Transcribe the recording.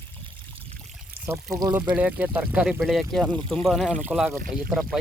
ಸೊಪ್ಪುಗಳು ಬೆಳೆಯೋಕ್ಕೆ, ತರಕಾರಿ ಬೆಳೆಯೋಕ್ಕೆ ತುಂಬಾ ಅನುಕೂಲ ಆಗುತ್ತೆ ಈ ಥರ.